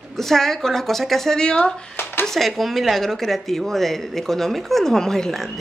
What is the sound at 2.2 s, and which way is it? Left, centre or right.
Speech, centre.